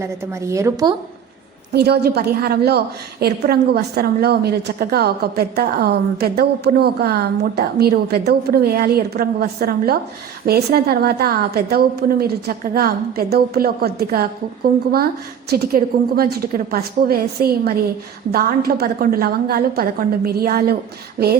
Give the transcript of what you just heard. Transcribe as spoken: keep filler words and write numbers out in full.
అయితే మరి ఎరుపు. ఈరోజు పరిహారంలో ఎరుపు రంగు వస్త్రంలో మీరు చక్కగా ఒక పెద్ద పెద్ద ఉప్పును ఒక మూట మీరు పెద్ద ఉప్పును వేయాలి. ఎరుపు రంగు వస్త్రంలో వేసిన తర్వాత ఆ పెద్ద ఉప్పును మీరు చక్కగా పెద్ద ఉప్పులో కొద్దిగా కుంకుమ, చిటికెడు కుంకుమ, చిటికెడు పసుపు వేసి మరి దాంట్లో పదకొండు లవంగాలు, పదకొండు మిరియాలు వేసి.